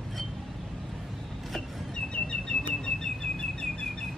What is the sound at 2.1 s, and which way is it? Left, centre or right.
Bird, left.